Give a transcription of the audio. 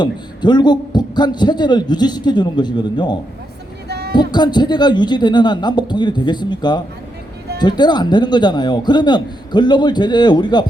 결국 북한 체제를 유지시켜 주는 것이거든요. 맞습니다. 북한 체제가 유지되는 한 남북 통일이 되겠습니까? 안 됩니다. 절대로 안 되는 거잖아요. 그러면 글로벌 제재에 우리가